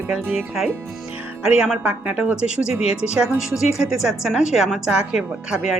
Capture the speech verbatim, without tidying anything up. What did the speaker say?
দিয়ে খাই। আর এই আমার পাকনাটা হচ্ছে সুজি দিয়েছে, সে এখন সুজি খেতে চাচ্ছে না, সে আমার চা খেয়ে খাবে। আর।